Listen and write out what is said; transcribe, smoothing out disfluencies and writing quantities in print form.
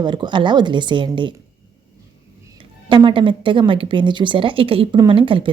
వరకు అలా వదిలేసేయండి. టమాటా మెత్తగా మగ్గిపోయింది చూసారా. ఇక ఇప్పుడు మనం కలిపే.